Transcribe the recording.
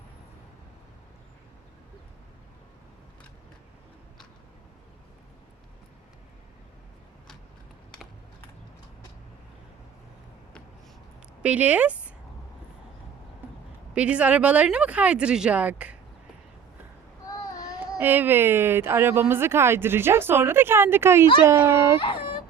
Beliz? Beliz arabalarını mı kaydıracak? Evet, arabamızı kaydıracak, sonra da kendi kayacak.